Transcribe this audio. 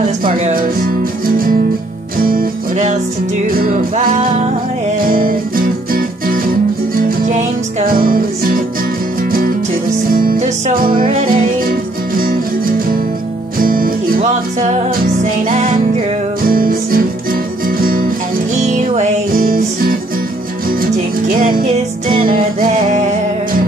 This part goes. What else to do about it? James goes to the store at 8. He walks up St. Andrews and he waits to get his dinner there.